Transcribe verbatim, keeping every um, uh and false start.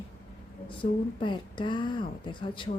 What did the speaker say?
ศูนย์แปดเก้าแต่เขาชน